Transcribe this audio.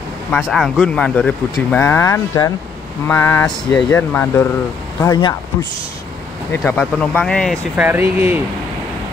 Mas Anggun mandore Budiman dan Mas Yeyen mandor banyak bus. Ini dapat penumpang nih si Ferry iki.